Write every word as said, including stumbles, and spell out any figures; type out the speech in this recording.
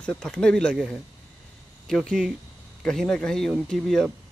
से थकने भी लगे हैं, क्योंकि कहीं ना कहीं उनकी भी अब।